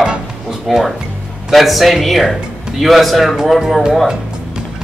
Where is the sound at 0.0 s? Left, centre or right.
Centre.